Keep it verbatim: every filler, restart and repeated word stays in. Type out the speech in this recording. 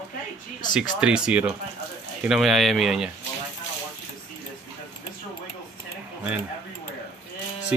six three zero. Tingnan mo yung I M E I niya. Ayan.